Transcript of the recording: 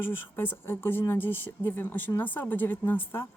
Już chyba jest godzina dziś, nie wiem, 18 albo 19.